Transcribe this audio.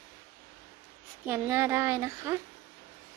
สแกนหน้าได้นะคะ